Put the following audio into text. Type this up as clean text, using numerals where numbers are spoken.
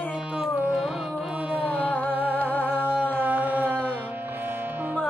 তোরা।